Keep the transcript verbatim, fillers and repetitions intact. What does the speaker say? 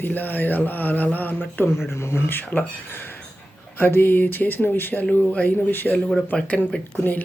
ఇలా అలా అలా అన్నట్టు ఉన్నాడు మనిషి. అలా అది చేసిన విషయాలు, అయిన విషయాలు కూడా పక్కన పెట్టుకుని.